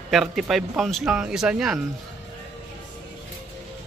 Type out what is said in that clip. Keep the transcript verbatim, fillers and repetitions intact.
thirty-five pounds lang ang isa niyan.